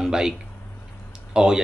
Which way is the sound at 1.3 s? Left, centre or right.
Centre.